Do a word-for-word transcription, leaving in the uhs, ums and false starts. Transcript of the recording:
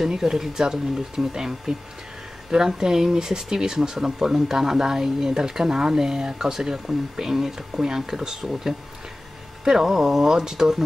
Che ho realizzato negli ultimi tempi. Durante i mesi estivi sono stata un po' lontana dai, dal canale a causa di alcuni impegni, tra cui anche lo studio. Però oggi torno.